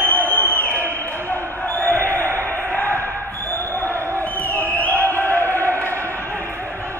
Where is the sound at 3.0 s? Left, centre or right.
Left.